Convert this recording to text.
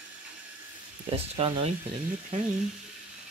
Yes, Charlie, putting the train.